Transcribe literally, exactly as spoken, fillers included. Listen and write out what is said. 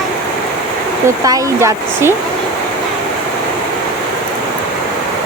তো তাই যাচ্ছি।